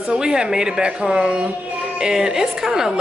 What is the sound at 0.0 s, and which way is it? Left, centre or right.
A woman's voice, centre.